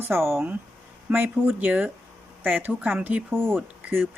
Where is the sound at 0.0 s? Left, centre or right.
Right.